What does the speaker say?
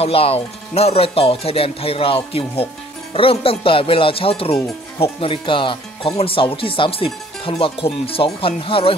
าวลาวณรอยต่อชายแดนไทยลาวกิว 6 เริ่มตั้งแต่เวลาเช้าตรู่ 6 นาฬิกาของวันเสาร์ที่ 30 ธันวาคม